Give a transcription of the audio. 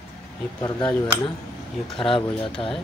ये पर्दा जो है ना, ये ख़राब हो जाता है।